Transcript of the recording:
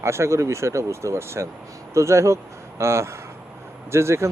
আশা করি বিষয়টা বুঝতে পারছেন। তো যাই হোক, যে যেখান